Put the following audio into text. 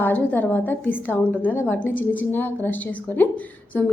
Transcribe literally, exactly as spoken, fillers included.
కాజు తర్వాత పిస్తా ఉంటుంది కదా, వాటిని చిన్న చిన్నగా క్రష్ చేసుకొని సో.